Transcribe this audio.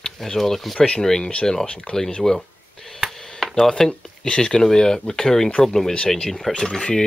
As are the compression rings, they're nice and clean as well. Now I think this is going to be a recurring problem with this engine, perhaps every few